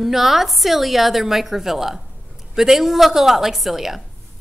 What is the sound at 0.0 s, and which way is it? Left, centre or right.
A woman's voice, centre.